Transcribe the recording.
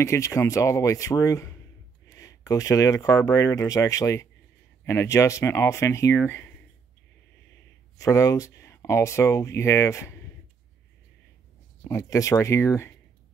Linkage comes all the way through, goes to the other carburetor. There's actually an adjustment off in here for those. Also, you have like this right here.